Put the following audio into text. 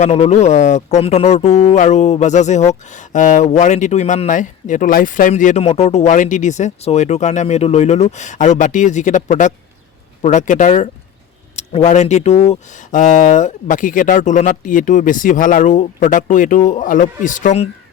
নল'লোঁ। ক্ৰমটনৰটো আৰু বাজাজেই হওক, ৱাৰেণ্টিটো ইমান নাই। এইটো লাইফ টাইম যিহেতু মটৰটো ৱাৰেণ্টি দিছে, চ' এইটোৰ কাৰণে আমি এইটো লৈ ল'লোঁ। আৰু বাকী যিকেইটা প্ৰডাক্টকেইটাৰ ৱাৰেণ্টিটো বাকীকেইটাৰ তুলনাত এইটো বেছি ভাল আৰু প্ৰডাক্টটো এইটো অলপ ষ্ট্ৰং।